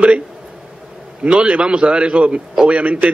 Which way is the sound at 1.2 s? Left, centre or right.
Right.